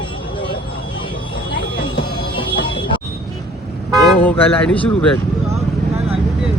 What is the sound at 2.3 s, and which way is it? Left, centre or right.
Music, centre.